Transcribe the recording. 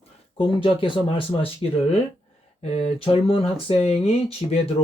공자께서 말씀하시기를 젊은 학생이 집에 들어.